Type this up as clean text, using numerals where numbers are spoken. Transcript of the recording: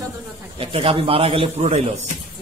একটা গাভী মারা গেলে পুরোটাই লস।